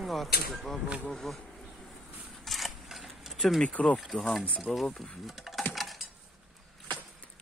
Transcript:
Artıdır, bax, bax, bax, bax. Bütün mikrobdur hamısı. Baba.